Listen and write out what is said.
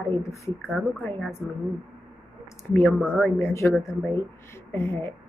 Marido ficando com a Yasmin, minha mãe me ajuda também.